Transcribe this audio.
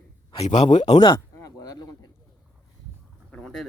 అయ్యి బాబోయ్, అవునా? గోదావరిలో ఉంటాయి, అక్కడ ఉంటాయి.